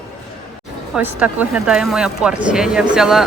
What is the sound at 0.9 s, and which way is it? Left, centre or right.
Speech, centre.